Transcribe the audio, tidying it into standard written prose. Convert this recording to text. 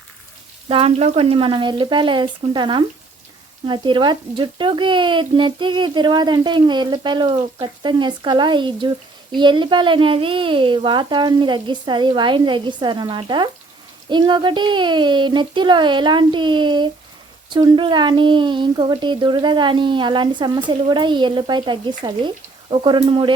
దాంట్లో కొన్ని మనం ఎల్లిపాయలు వేసుకుంటున్నాం. ఇంకా తిరువాత జుట్టుకి నెత్తికి తిరువాత అంటే ఇంకా ఎల్లిపాయలు ఖచ్చితంగా వేసుకోవాలా. ఈ ఎల్లిపాయలు అనేది వాతావరణాన్ని తగ్గిస్తుంది, వాయుని తగ్గిస్తుంది అన్నమాట. ఇంకొకటి నెత్తిలో ఎలాంటి చుండ్రు కానీ ఇంకొకటి దురద కానీ అలాంటి సమస్యలు కూడా ఈ ఎల్లిపాయ తగ్గిస్తుంది. ఒక 2-3.